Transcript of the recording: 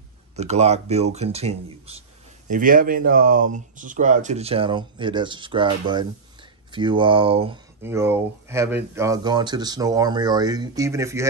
The Glock build continues. If you haven't subscribed to the channel, hit that subscribe button. If you haven't gone to the Snow Armory, or even if you